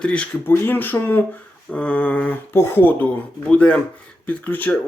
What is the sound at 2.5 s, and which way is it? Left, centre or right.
Speech, left.